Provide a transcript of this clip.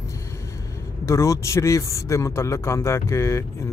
درود شریف دے متعلق آندا ہے کہ۔